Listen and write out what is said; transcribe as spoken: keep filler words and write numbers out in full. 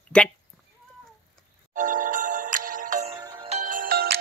Get.